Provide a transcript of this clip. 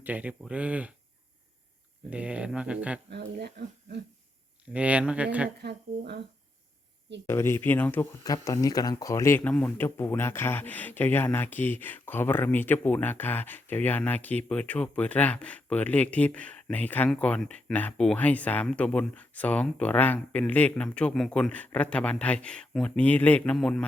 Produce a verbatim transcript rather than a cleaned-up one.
ใจเด้อปู่เด้อแลนมาคัก เอาอีกแล้วเอาเอา ๆแลนมาคัก เล่นราคากูเอา ๆสวัสดีพี่น้องทุกคนครับตอนนี้กำลังขอเลขน้ำมนต์เจ้าปู่นาคา เจ้าย่านาคี ขอบารมีเจ้าปู่นาคา เจ้าย่านาคีเปิดโชคเปิดราบ เปิดเลขทิพย์ในครั้งก่อนนะปู่ให้สามตัวบนสองตัวล่างเป็นเลขนำโชคมงคลรัฐบาลไทยงวดนี้เลขน้ำมนต์มา